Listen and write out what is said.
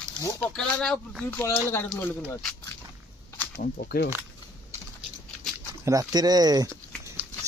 ମୁଁ ପକେଇଲା ନା ଆଉ ପୃଥିବୀ ପଳେଇଗଲେ ଗାଡ଼ିରୁ ନହେଲେ ଅଛି। କଣ ପକେଇବ ରାତିରେ?